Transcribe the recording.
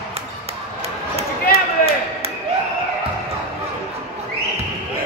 What you gambling?